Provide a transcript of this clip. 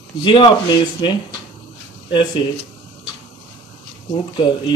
ये आपने इसमें ऐसे कूट कर।